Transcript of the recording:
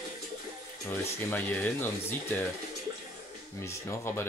So, ich gehe mal hier hin, sonst sieht der mich noch, aber